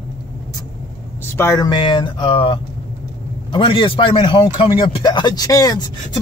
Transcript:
Spider-Man, I'm going to give Spider-Man Homecoming a chance to